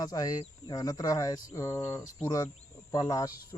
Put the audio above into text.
आहे, नत्र आहे, स्फुरद, पलाश.